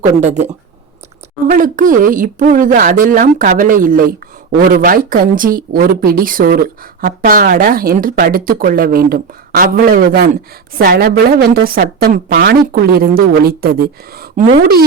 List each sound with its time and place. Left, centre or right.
0.0 s a woman's voice: right